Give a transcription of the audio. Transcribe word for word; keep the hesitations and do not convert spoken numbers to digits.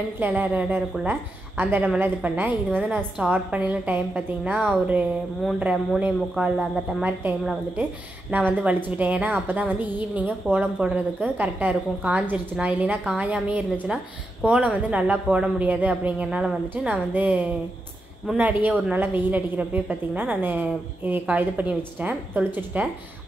ஃப்ரண்ட்டில் எல்லாம் இடம் இருக்கும்ல, அந்த இடமெல்லாம் இது பண்ணேன். இது வந்து நான் ஸ்டார்ட் பண்ணின டைம் பார்த்திங்கன்னா ஒரு மூன்றரை மூணே முக்கால் அந்த மாதிரி டைமில் வந்துட்டு நான் வந்து வலிச்சு விட்டேன். ஏன்னா அப்போ தான் வந்து ஈவினிங்காக கோலம் போடுறதுக்கு கரெக்டாக இருக்கும். காஞ்சிருச்சுன்னா, இல்லைன்னா காயாமே இருந்துச்சுன்னா கோலம் வந்து நல்லா போட முடியாது. அப்படிங்கிறனால வந்துட்டு நான் வந்து முன்னாடியே ஒரு நல்லா வெயில் அடிக்கிறப்பயே பார்த்திங்கன்னா நான் இது இது பண்ணி வச்சுட்டேன், தொளிச்சுட்டேன்.